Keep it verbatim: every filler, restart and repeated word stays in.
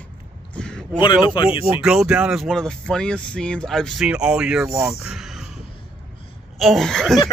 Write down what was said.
One of the Will go, will, will funniest scenes. go down as one of the funniest scenes I've seen all year long. Oh.